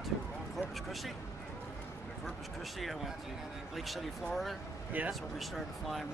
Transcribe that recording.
To Corpus Christi. Corpus Christi, I went to Lake City, Florida. Yeah. That's where we started flying.